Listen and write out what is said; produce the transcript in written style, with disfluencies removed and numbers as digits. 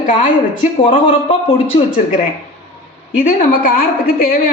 காய வச்சு கொரகொரப்பாக பொடிச்சு வச்சுருக்கிறேன். இது நம்ம காரத்துக்கு தேவையான.